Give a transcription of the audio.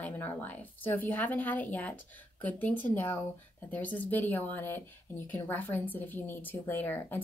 In our life. So if you haven't had it yet, good thing to know that there's this video on it and you can reference it if you need to later. And